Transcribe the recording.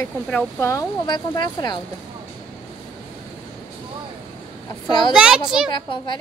Vai comprar o pão ou vai comprar a fralda? A fralda dá pra comprar pão várias.